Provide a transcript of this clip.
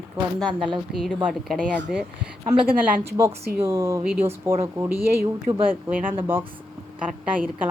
வந்து அந்தளவுக்கு ஈடுபாடு கிடையாது. நம்மளுக்கு இந்த lunch box videos போடக்கூடிய யூடியூபருக்கு வேணால் அந்த பாக்ஸ் கரெக்டாக இருக்கலாம்.